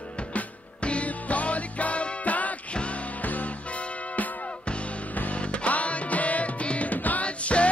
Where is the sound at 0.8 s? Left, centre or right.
Left.